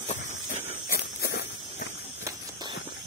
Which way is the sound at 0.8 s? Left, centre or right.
Left.